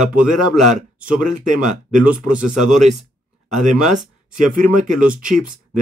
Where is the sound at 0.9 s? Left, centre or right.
Centre.